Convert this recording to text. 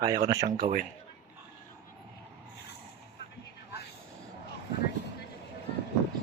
Kaya ko na siyang gawin.